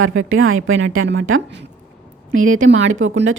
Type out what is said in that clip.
పర్ఫెక్ట్గా అయిపోయినట్టే అనమాట. ఇదైతే మాడిపోకుండా.